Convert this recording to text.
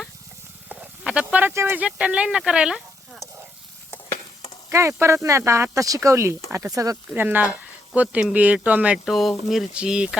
आता परतच्या वेळेस एकट्यानं लाईन ना करायला काय परत नाही. आता आता शिकवली, आता सगळं त्यांना कोथिंबीर, टोमॅटो, मिरची.